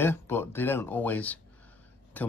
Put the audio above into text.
But they don't always come.